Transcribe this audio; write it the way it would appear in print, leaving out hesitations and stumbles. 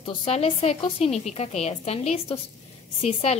Esto sale seco, significa que ya están listos. Si sale